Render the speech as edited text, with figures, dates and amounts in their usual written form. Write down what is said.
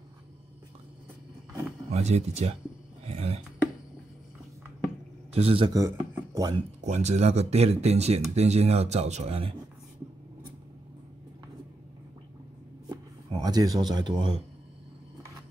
啊，这伫遮，按呢，就是这个管子那个电线要找出来按呢。哦，啊，这个所在拄好。